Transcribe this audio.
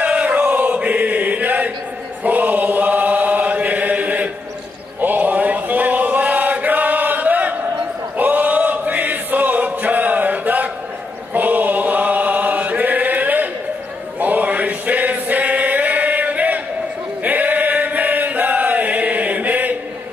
Робиняй, кола деле, от Нова града, от висок чардак, кола деле, кой ще се еме, еме на еме.